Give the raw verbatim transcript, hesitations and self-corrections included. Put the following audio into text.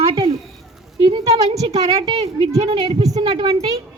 ఆటలు. ఇంత మంచి కరాటే విద్యను నేర్పిస్తున్నటువంటి.